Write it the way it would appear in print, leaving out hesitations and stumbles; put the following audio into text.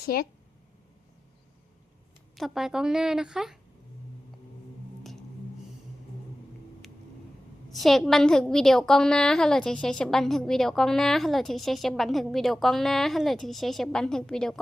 เช็ค ต่อไปกล้องหน้านะคะ เช็คบันทึกวิดีโอกล้องหน้าฮัลโหลเช็คเช็คเช็คบันทึกวิดีโอกล้องหน้าฮัลโหลเช็คเช็คเช็คบันทึกวิดีโอกล้องหน้าฮัลโหลเช็คเช็คเช็คบันทึกวิดีโอ